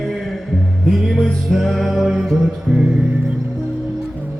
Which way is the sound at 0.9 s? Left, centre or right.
Centre.